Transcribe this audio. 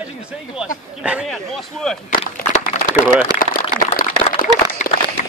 As you can see, guys, give it around. Nice work. Good work.